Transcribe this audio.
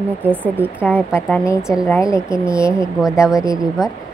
में कैसे दिख रहा है पता नहीं चल रहा है, लेकिन ये है गोदावरी रिवर।